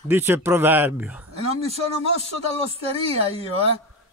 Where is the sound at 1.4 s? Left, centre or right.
Centre.